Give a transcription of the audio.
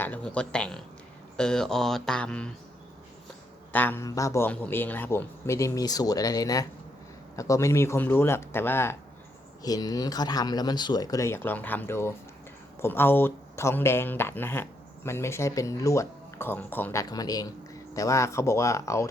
แล้วผมก็แต่ง ตามบ้าบองผมเองนะครับผมไม่ได้มีสูตรอะไรเลยนะ แล้วก็ไม่มีความรู้หรอกแต่ว่า เห็นเขาทำแล้วมันสวยก็เลยอยากลองทำดู ผมเอาทองแดงดัดนะฮะมันไม่ใช่เป็นลวดของดัดของมันเองแต่ว่าเขาบอกว่าเอา